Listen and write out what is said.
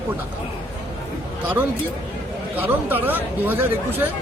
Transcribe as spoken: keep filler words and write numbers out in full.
টাকা। কারণ কি? কারণ তারা দু হাজার একুশে।